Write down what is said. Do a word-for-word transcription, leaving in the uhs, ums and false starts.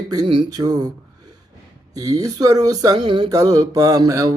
నడిపించు ఈశ్వరు సంకల్పమె.